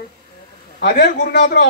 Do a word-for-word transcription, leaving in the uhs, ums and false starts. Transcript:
అదే గురునాథరావు.